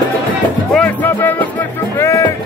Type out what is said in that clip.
Pois sabemos muito bem.